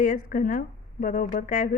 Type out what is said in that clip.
S घन बरोबर काय होईल?